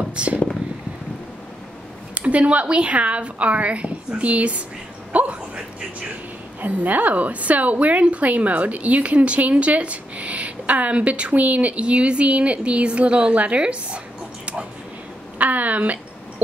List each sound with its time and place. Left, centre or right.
0.0 s a woman's voice: right
2.1 s a woman's voice: right
6.6 s a woman's voice: right
15.3 s a woman's voice: right